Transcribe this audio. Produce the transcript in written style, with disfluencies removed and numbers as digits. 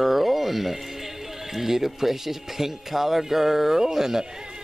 And a little precious pink color girl and a